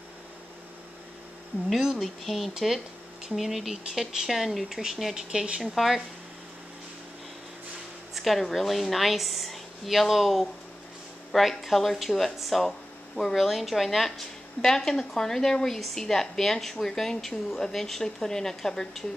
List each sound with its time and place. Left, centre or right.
1.7 s a woman's voice: centre
5.1 s speech: centre
5.6 s a woman's voice: centre
8.1 s a woman's voice: centre